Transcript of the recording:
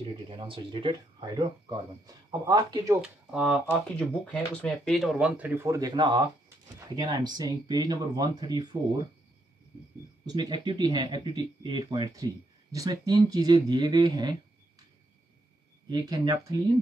Saturated and unsaturated hydrocarbon. अब आपकी जो बुक है उसमें पेज नंबर 134 देखना आप। Again I am saying page number 134, उसमें एक एक्टिविटी है, एक्टिविटी 8.3, जिसमें तीन चीज़ें दिए गए हैं। एक है नेप्थलीन।